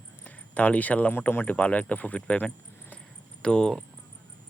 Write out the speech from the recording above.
তাহলে ইনশাল্লাহ মোটামুটি ভালো একটা প্রফিট পাবেন। তো।